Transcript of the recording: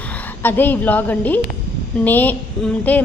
అదే ఈ వ్లాగ్ అండి. అంటే.